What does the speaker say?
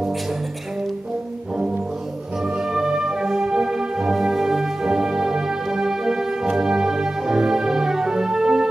(no speech)